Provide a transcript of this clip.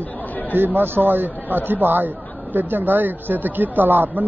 ທີ່ມາຊ່ອຍອະທິບາຍ ເປັນຈັ່ງໃດເສດຖະກິດຕະຫຼາດມັນ